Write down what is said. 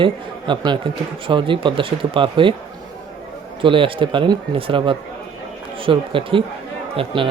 আপনারা কিন্তু খুব সহজেই পদ্মা সেতু পার হয়ে চলে আসতে পারেন নেসারাবাদ স্বরূপকাঠি। আপনারা।